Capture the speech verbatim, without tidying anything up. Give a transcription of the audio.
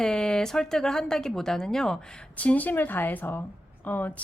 설득을 한다기보다는요, 진심을 다해서 어,